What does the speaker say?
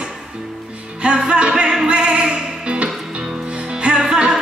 Have I been waiting? Have I